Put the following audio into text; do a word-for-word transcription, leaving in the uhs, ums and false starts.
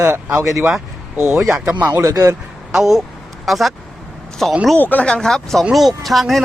เอาไงดีวะ โอ้อยากจะเหมาเหลือเกิน เอาเอาสัก สองลูกก็แล้วกันครับสองลูกช่างให้